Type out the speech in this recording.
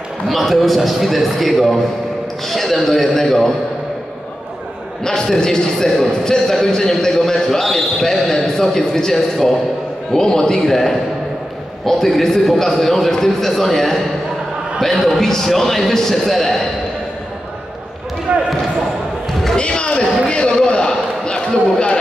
Mateusza Świderskiego 7-1 na 40 sekund przed zakończeniem tego meczu, a więc pewne wysokie zwycięstwo Uomo Tigre. O, Tygrysy pokazują, że w tym sezonie będą bić się o najwyższe cele. I mamy drugiego gola dla klubu Gara.